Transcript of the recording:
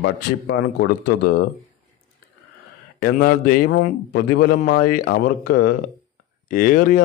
ഭക്ഷിപ്പാൻ കൊടുത്തത്. എന്നാൽ ദൈവം പ്രതിഫലമായി അവർക്ക് ഏറിയ